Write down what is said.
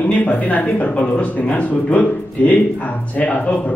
Ini berarti nanti berpelurus dengan sudut DAC atau